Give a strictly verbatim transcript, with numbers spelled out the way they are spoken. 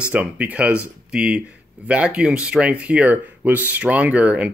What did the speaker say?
Because the vacuum strength here was stronger and